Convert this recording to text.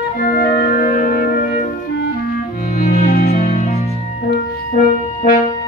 (no speech)